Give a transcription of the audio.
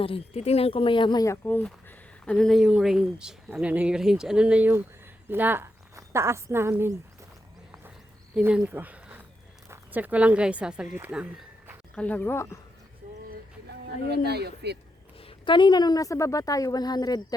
Na rin. Titingnan ko maya-maya kung ano na yung range. Ano na yung range? Ano na yung taas namin. Tingnan ko. Check ko lang guys, ha, saglit lang. Kalago. Ayun na. Tayo, feet. Kanina nung nasa baba tayo, 130.